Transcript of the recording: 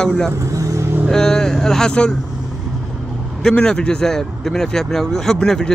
ولا. الحاصل دمنا في الجزائر، دمنا في حبنا وحبنا في الجزائر.